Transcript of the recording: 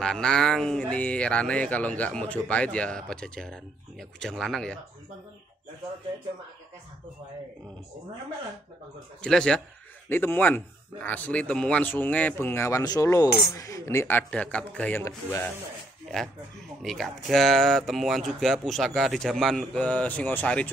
Lanang ini erane kalau enggak Mojopahit ya Pajajaran. Ini Kujang lanang ya. Jelas ya. Ini temuan asli, temuan Sungai Bengawan Solo. Ini ada katga yang kedua ya. Ini katga temuan juga pusaka di zaman ke Singosari.